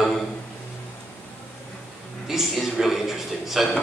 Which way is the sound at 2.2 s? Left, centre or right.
Centre.